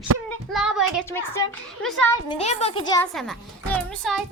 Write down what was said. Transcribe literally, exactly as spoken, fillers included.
Şimdi lavaboya geçmek istiyorum. Müsait mi diye bakacağız hemen. Dur, müsait.